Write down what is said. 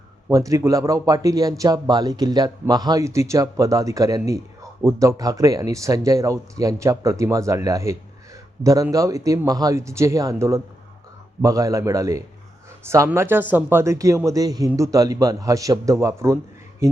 मंत्री गुलाबराव पाटील यांच्या बालेकिल्ल्यात महायुतीच्या पदाधिकाऱ्यांनी उद्धव ठाकरे आणि संजय राऊत यांच्या प्रतिमा जाळल्या आहेत. धरणगाव येथे महायुतीचे हे आंदोलन बघायला मिळाले. सामनाच्या संपादकीयमध्ये हिंदू तालिबान हा शब्द वापरून.